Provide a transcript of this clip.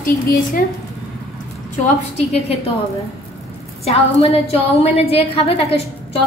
Stick দিয়েছে, চপস্টিকে খেতে হবে। চাউমিনে যে খাবে তাকে।